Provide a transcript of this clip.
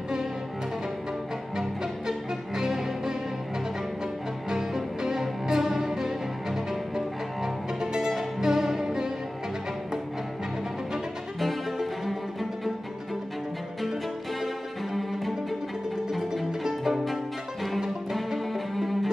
(no speech)